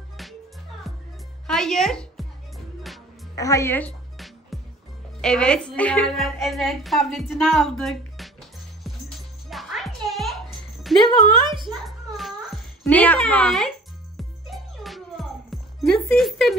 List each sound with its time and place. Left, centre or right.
0.2 s music: centre
1.5 s music: centre
3.3 s music: centre
5.2 s a woman's voice: centre
9.5 s music: centre
11.4 s speech: centre
11.8 s music: centre